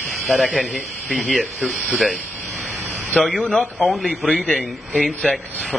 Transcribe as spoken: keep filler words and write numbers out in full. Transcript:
that I can he- be here to, today. So you're not only breeding insects.